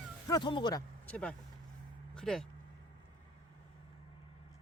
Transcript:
하나 더 먹어라. 제발. 그래.